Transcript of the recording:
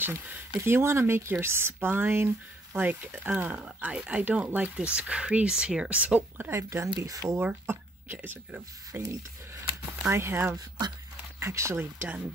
If you want to make your spine like, I don't like this crease here. So what I've done before, oh, you guys are going to faint. I have actually done